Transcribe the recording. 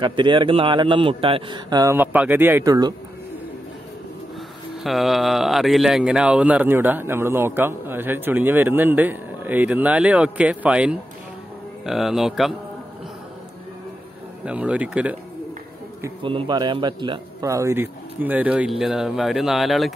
കത്തിരിയാർക്ക് നാലെണ്ണം മുട്ട പകുതിയായിട്ടുള്ളൂ. അറിയില്ല എങ്ങനെ ആവുമെന്ന് അറിഞ്ഞൂടാ, നമ്മൾ നോക്കാം. പക്ഷെ ചുളിഞ്ഞ് വരുന്നുണ്ട്. ഇരുന്നാൽ ഓക്കെ ഫൈൻ, നോക്കാം. നമ്മളൊരിക്കലും ഇപ്പൊന്നും പറയാൻ പറ്റില്ല പ്രാവ് ഇരിക്കുന്നവരോ ഇല്ല. അവർ നാലാളും.